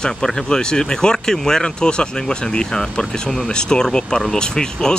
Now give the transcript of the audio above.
Por ejemplo, dice, mejor que mueran todas las lenguas indígenas porque son un estorbo para los mismos.